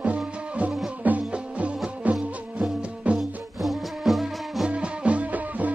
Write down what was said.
(no speech)